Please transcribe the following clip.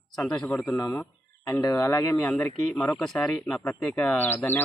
సంతోషపడుతున్నాము. And అలాగే మీ అందరికీ మరొకసారి నా ప్రత్యేక ధన్యవాదాలు.